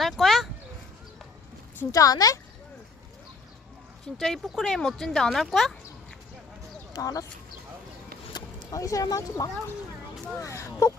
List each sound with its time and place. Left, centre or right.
0.0 s a sound: centre
1.9 s speech: left
4.2 s speech: centre
6.9 s speech: left
8.4 s a sound: left
8.7 s speech: left
10.4 s speech: left